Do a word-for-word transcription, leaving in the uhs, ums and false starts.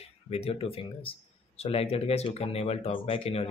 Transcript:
with your two fingers. So like that guys, you can enable talkback in your.